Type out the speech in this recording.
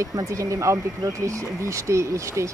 Man sich in dem Augenblick wirklich, wie stehe ich? Stehe ich